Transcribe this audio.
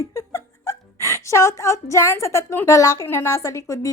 Shout out dyan sa tatlong lalaki na nasa likod ni